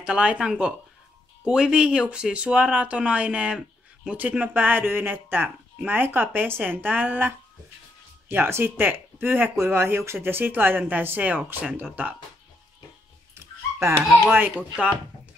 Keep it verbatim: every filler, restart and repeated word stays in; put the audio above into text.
Että laitanko kuivia hiuksia suoraan ton aineen, mut sit mä päädyin, että mä eka pesen tällä ja sitten pyyhekuivaa hiukset ja sit laitan tän seoksen tota päähän vaikuttaa.